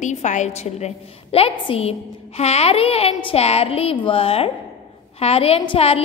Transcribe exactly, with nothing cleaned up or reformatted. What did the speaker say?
Five children. Let's see. Harry and Charlie were Harry and Charlie.